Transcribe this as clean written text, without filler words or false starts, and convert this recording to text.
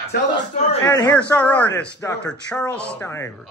Tell the story. And here's our artist, Dr. Charles Steinberg.